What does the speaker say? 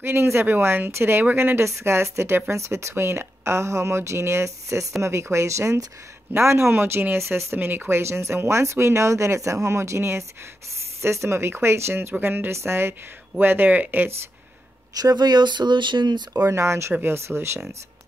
Greetings everyone. Today we're going to discuss the difference between a homogeneous system of equations, nonhomogeneous system of equations, and once we know that it's a homogeneous system of equations, we're going to decide whether it's trivial solutions or non-trivial solutions.